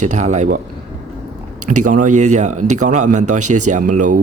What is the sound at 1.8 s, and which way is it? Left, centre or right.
Speech, right.